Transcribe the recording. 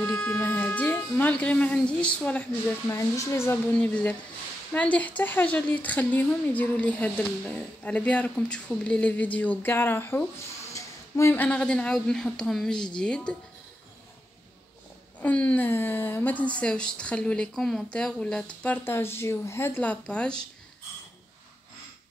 لي كيما هادي، malgré ما عنديش صوالح بزاف، ما عنديش les abonnés بزاف، ما عندي حتى حاجة اللي تخليهم يديروا لي هاد. على بها راكم تشوفوا بلي les vidéos كاع راحوا. المهم أنا غادي نعاود نحطهم من جديد. وما تنساوش تخلوا les commentaires ولا تبارطاجيو هاد la page.